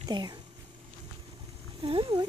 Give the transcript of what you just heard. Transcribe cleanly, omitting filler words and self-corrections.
There. Oh,